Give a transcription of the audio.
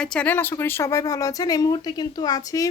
Channel. আশা করি সবাই ভালো আছেন। এই মুহূর্তে কিন্তু আছি।